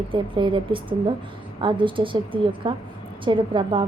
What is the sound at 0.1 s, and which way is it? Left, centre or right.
A woman's voice, centre.